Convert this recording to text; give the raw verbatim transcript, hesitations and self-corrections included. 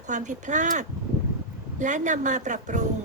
ความผิดพลาด และนำมาปรับปรุง